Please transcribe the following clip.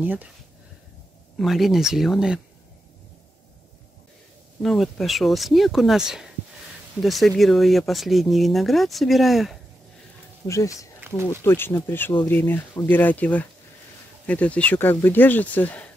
Нет. Малина зеленая. Ну вот пошел снег у нас. Дособирую я последний виноград, собираю. Уже точно пришло время убирать его. Этот еще как бы держится.